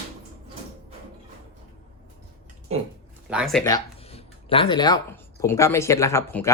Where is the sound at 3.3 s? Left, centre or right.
Centre.